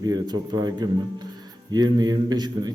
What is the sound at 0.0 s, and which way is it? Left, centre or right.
A man's voice, centre.